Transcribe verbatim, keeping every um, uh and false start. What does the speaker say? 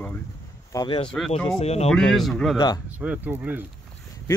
Ali Pa vjer, možda sve to u se i ona obnovi. blizu, gledaj, Da. sve je to blizu.